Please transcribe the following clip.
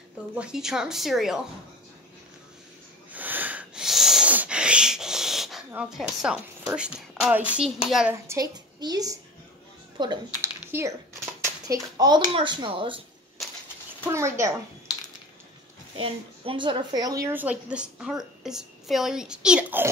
The Lucky Charms cereal. Okay, so first, you see, you gotta take these, put them here. Take all the marshmallows, put them right there. And ones that are failures, like this heart is failure, you just eat it.